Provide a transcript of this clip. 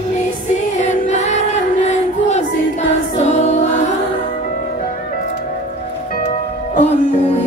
Siihen määrän näin vuositasolla on.